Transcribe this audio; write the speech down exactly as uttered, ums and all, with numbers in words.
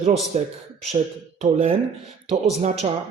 Przedrostek przed tolen to oznacza.